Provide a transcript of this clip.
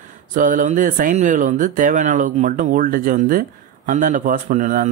So அதில் வந்து sign வேவில் வந்து தேவையான அளவுக்கு மட்டும் வோல்டேஜை வந்து அந்தாண்ட பாஸ் பண்ணிடணும்.